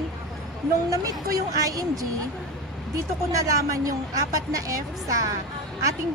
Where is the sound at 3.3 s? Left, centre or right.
Right.